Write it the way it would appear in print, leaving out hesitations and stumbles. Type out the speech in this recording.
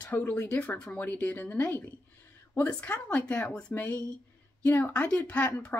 Totally different from what he did in the Navy. Well, it's kind of like that with me. You know, I did patent